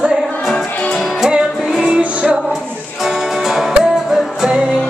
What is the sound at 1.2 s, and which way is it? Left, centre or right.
Music, centre.